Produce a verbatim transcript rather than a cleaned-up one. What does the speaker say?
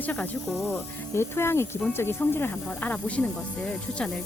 하셔가지고 내 토양의 기본적인 성질을 한번 알아보시는 것을 추천을.